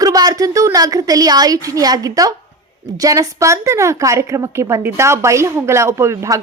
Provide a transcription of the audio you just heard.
ಶುಕ್ರವಾರದಂದು ನಗರದಲ್ಲಿ ಆಯೋಜನೆಯಾಗಿದ್ದ ಜನಸ್ಪಂದನ ಕಾರ್ಯಕ್ರಮಕ್ಕೆ ಬಂದಿದ್ದ ಬೈಲಹೊಂಗಲ ಉಪವಿಭಾಗ.